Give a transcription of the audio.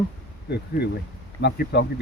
เออ คือเว้ย มัก 12